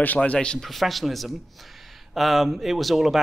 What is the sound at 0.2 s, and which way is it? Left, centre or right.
Speech, left.